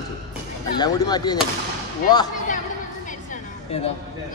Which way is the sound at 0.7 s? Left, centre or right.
Centre.